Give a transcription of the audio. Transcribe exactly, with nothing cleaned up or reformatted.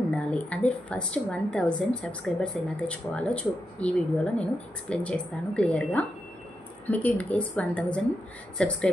ఉండాలి. అదే first one thousand subscribers ఎలా తెచ్చుకోవాలో చూ ఈ వీడియోలో నేను ఎక్స్ప్లెయిన్ చేస్తాను క్లియర్గా. మీకు in case one thousand subscribe.